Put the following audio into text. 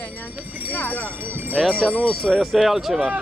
Astea nu sunt, asta e altceva.